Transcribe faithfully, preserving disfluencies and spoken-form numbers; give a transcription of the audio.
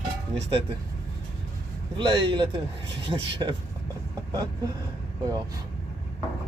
Niestety. Wleję ile ty, ile trzeba. O ja.